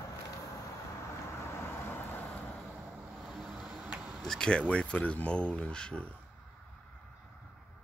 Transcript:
Just can't wait for this mold and shit.